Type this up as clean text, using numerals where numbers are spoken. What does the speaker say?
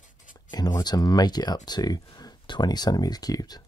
in order to make it up to 20 centimeters cubed.